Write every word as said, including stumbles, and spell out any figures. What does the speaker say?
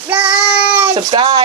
Subscribe.